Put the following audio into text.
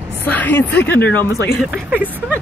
Slides like under and almost like hit my face.